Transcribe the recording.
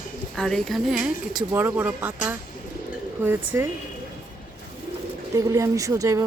আর এখানে কিছু বড় বড় পাতা হয়েছে, এগুলি আমি সোজা।